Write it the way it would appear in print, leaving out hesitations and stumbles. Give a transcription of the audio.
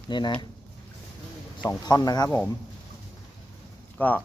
นี่นะ สองท่อนนะครับผม ก็